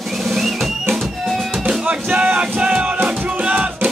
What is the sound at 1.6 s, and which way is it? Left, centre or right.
Music, centre.